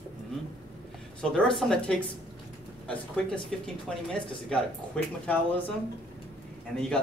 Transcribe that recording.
Mm-hmm. So there are some that takes as quick as 15, 20 minutes because you got a quick metabolism. And then you got